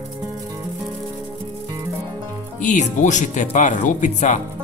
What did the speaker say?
I izbušite par rupica.